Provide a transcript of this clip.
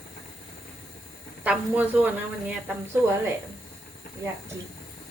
ตำมั่วซั่วนะวันนี้ตำซั่วแหละ อยากกิน